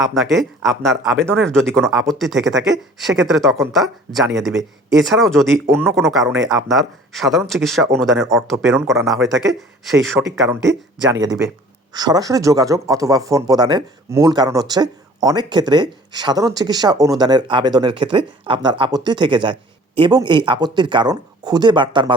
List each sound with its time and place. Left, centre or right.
0.1 s speech: centre